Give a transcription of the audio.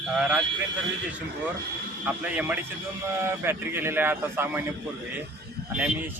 राजप्रेम service Jaysingpur. आपल्या MIDCतून battery गेलेली आहे आता 6 महिन्यापूर्वी आणि आम्ही.